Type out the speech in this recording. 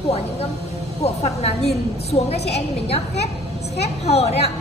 Của Phật là nhìn xuống đấy chị em mình nhá, khép hờ đấy ạ.